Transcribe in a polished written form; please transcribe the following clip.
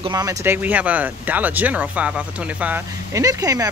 Mama, and today we have a Dollar General 5 off of 25, and it came out.